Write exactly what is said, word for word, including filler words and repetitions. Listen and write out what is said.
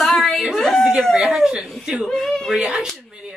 Sorry. You're supposed to give reaction to reaction videos.